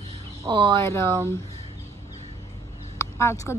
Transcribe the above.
और आज का।